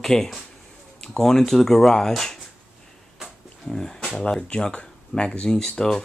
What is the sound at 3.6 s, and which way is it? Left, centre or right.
Speech, centre.